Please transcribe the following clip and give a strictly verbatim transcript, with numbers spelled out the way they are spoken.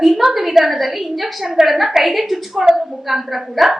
ಇನ್ನೊಂದು ವಿಧಾನದಲ್ಲಿ ಇಂಜೆಕ್ಷನ್ ಗಳನ್ನ ಕೈಗೆ ಚುಚ್ಕೊಳ್ಳೋದ್ರ ಮುಖಾಂತರ ಕೂಡ.